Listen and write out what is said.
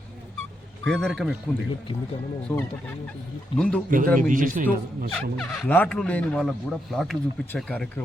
పేదరికం ఎక్కువ ఉంది. సో ముందు ఇందిరమ్మ ఇల్లు ఇస్తూ ప్లాట్లు లేని వాళ్ళకు కూడా ప్లాట్లు చూపించే కార్యక్రమం.